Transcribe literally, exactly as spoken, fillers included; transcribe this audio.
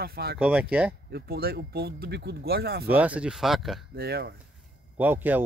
Uma faca. Como é que é? O povo, da, o povo do Bicudo gosta de uma faca. Gosta de faca. É, ué. Qual que é o